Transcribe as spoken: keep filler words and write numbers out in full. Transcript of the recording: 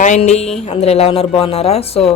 Hi అండి, అందరు ఎలా ఉన్నారు? బాగున్నారా? సో.